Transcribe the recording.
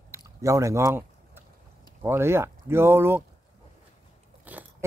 Dâu này ngon. Có lý à, vô luôn.